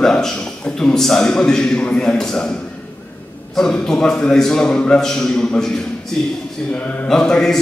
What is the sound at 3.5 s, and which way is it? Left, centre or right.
A man's voice, centre.